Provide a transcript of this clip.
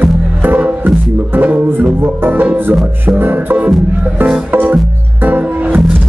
Musíme pomalu znova a od začátku.